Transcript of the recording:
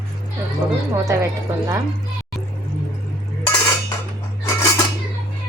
ఇప్పుడు మూత పెట్టుకుందాం.